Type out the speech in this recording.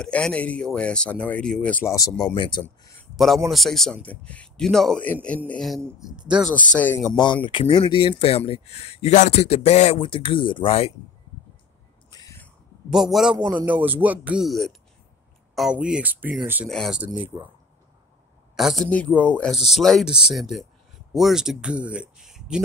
And ADOS, I know ADOS lost some momentum, but I want to say something. You know, and there's a saying among the community and family, you got to take the bad with the good, right? But what I want to know is what good are we experiencing as the Negro? As the Negro, as a slave descendant, where's the good?